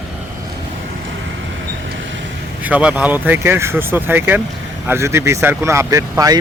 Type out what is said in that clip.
সবাই ভালো থাকেন, সুস্থ থাকেন। আর যদি ভিসার কোনো আপডেট পাই।